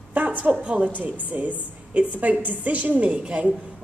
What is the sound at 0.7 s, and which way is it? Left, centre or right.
A woman's voice, right.